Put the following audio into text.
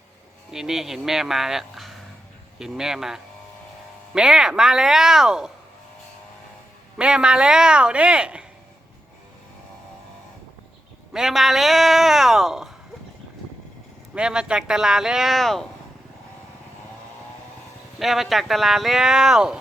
นี่เห็นแม่มาแล้ว เห็นแม่มา แม่มาแล้ว แม่มาแล้วนี่ แม่มาแล้ว แม่มาจากตลาดแล้ว แม่มาจากตลาดแล้ว